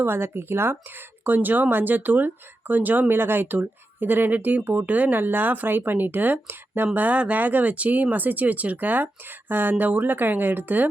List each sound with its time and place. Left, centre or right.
0.0 s speech: right